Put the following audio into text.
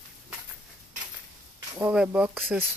Ove bokse su.